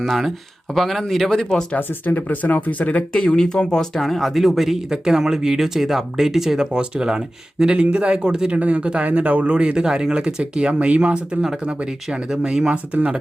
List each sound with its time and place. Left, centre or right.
0.0 s speech: centre
1.9 s speech: left
3.1 s speech: centre
4.9 s speech: centre
6.7 s speech: right
7.8 s speech: right
8.5 s speech: right